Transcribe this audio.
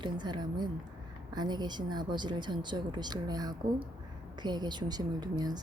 사람은 안에 계신 아버지를 전적으로 신뢰하고 그에게 중심을 두면서.